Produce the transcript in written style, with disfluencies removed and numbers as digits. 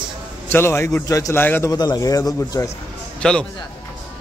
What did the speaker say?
चलो भाई good choice चलाएगा तो पता लगेगा, तो गुड चॉइस। चलो।